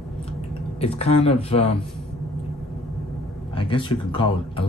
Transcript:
It's kind of, I guess you could call it a